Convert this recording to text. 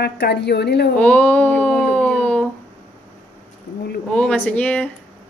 Akar dia ni lah. Oh. Mulut. Oh, maksudnya.